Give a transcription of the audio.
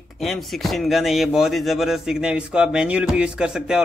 M16 gun है, ये बहुत ही ज़बरदस्त दिखने है। इसको आप मैनुअल भी यूज़ कर सकते हैं।